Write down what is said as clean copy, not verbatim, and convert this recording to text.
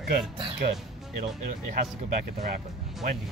Good, good. It has to go back in the wrapper. Wendy.